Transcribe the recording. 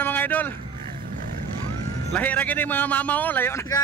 Mga idol. Lahi ra kini mga mama oh, layo na ka.